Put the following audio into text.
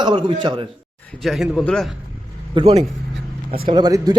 খাবার খুব ইচ্ছা করে। জয় হিন্দ বন্ধুরা, গুড মর্নিং। আজকে আমরা বাড়ির দুইটা।